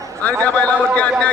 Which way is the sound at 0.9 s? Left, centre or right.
Centre.